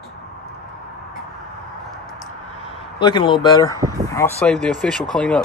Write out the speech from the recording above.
Looking a little better. I'll save the official cleanup.